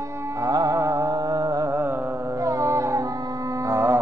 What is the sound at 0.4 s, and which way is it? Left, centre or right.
Music, right.